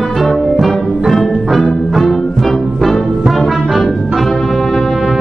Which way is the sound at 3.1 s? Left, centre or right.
Centre.